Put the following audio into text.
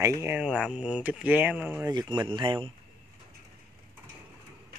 Làm chích ghé nó giật mình theo.